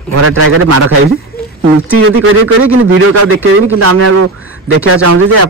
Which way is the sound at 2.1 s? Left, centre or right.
Right.